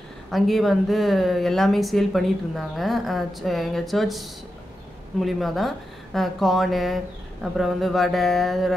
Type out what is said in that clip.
அங்கேயே வந்து எல்லாமே சேல் பண்ணிகிட்டு இருந்தாங்க. எங்கள் சர்ச் மூலிமா தான் கார்னு, அப்புறம் வந்து வடை.